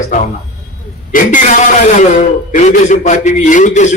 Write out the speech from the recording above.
చేస్తా ఉన్నా. ఎన్టీ రామారావు గారు తెలుగుదేశం పార్టీని ఏ ఉద్దేశం